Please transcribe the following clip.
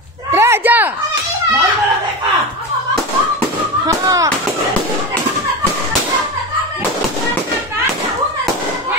¡Tres ya! ¡Ajá!